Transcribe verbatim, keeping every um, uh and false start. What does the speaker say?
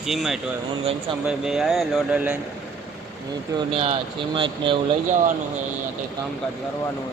Cement હોય. હું ને ઘનશ્યામભાઈ બે આવ્યા લોડર લઈને. ઈંટું ને આ સિમેન્ટ ને એવું લઈ જવાનું હોય, અહીંયા કંઈ કામકાજ કરવાનું હોય.